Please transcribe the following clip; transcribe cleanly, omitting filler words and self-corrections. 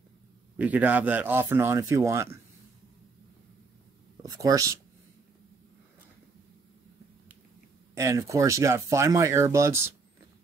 You could have that off and on if you want, of course. And of course, you got Find My Earbuds.